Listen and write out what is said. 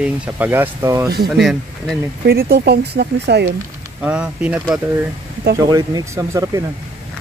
Sa pagastos. Ano yan? Ano yan eh? Pwede to pang snack ni Sayon. Ah, peanut butter chocolate mix. Ah, masarap yun ah.